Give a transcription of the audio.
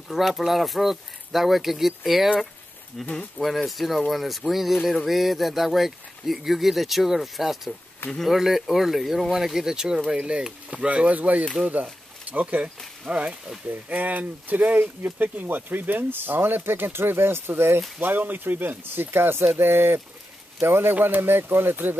Wrap a lot of fruit, that way can get air when it's, you know, when it's windy a little bit, and that way you get the sugar faster. Early, early. You don't want to get the sugar very late. Right. So that's why you do that. Okay. All right. Okay. And today you're picking what, 3 bins? I only picking 3 bins today. Why only 3 bins? Because they only want to make only 3